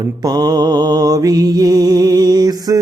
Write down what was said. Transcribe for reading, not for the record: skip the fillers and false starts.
பாவி இயேசு.